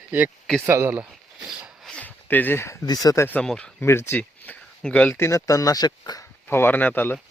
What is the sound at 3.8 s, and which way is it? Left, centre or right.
Speech, left.